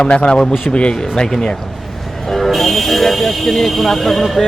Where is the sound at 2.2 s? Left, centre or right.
Centre.